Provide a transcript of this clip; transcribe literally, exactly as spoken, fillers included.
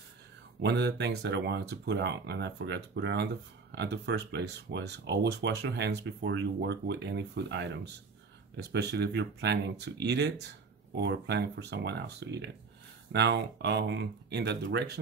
One of the things that I wanted to put out, and I forgot to put it on the at the first place, was always wash your hands before you work with any food items, especially if you're planning to eat it or planning for someone else to eat it. Now, um, in the direction